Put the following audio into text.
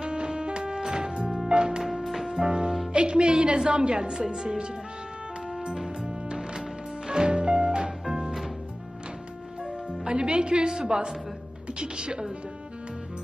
Ekmeğe yine zam geldi sayın seyirciler. Ali Beyköy'ü su bastı. İki kişi öldü.